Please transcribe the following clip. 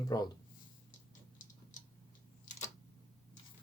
Правду.